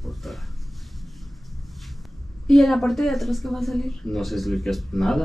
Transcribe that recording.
Cortar. ¿Y en la parte de atrás qué va a salir? No sé si que es nada.